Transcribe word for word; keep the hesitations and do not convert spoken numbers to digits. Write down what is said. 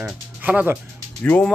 하나 더. 유엄.